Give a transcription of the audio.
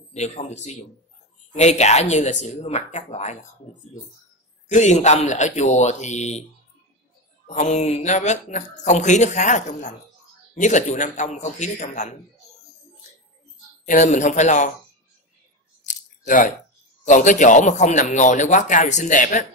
đều không được sử dụng, ngay cả như là sữa rửa mặt các loại là không được sử dụng. Cứ yên tâm là ở chùa thì không, không khí nó khá là trong lành, nhất là chùa Nam Tông không khí nó trong lành, cho nên mình không phải lo. Rồi còn cái chỗ mà không nằm ngồi nó quá cao và xinh đẹp á.